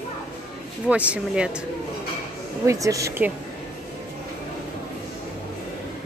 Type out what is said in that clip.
8 лет выдержки.